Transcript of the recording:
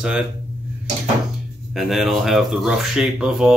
Side. And then I'll have the rough shape of all